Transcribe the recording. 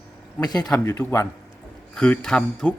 ไม่ใช่ทำอยู่ทุกวัน คือทำทุก